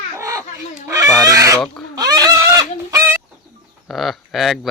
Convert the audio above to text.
Pahari murok. Ekbar.